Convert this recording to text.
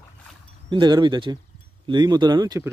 Linda carpita, che. Le dimos toda la noche, pero.